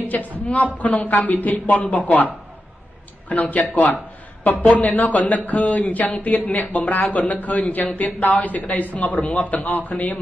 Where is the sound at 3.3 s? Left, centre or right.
Left.